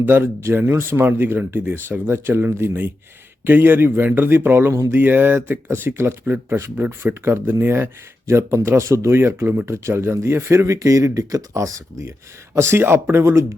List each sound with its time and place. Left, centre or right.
0.0 s speech: right
7.0 s speech: right
8.3 s speech: right
10.7 s speech: right
12.5 s speech: right